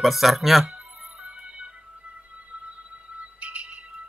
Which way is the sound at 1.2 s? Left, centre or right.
Right.